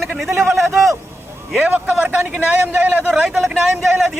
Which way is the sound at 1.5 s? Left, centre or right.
Centre.